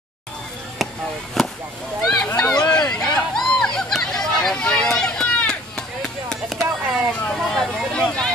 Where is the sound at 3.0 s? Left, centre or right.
Centre.